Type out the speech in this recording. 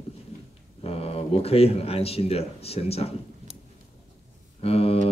我可以很安心的生长。